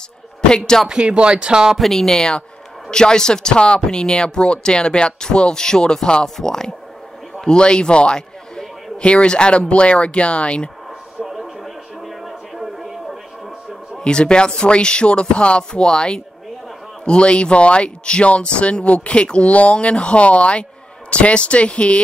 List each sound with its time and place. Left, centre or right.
0.5 s speech: centre
0.8 s speech: right
1.8 s a man's voice: centre; by 10.7 s left
11.6 s television: centre
14.0 s speech: left